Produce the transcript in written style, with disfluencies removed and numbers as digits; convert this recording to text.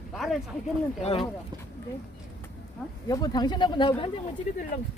말을 잘 듣는데 오늘은. 네. 어? 여보, 당신하고 나하고 한 장만 찍어드리려고.